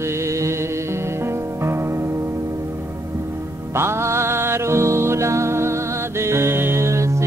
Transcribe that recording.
Parola del